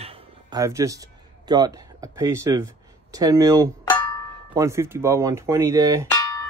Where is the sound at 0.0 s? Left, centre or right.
Centre.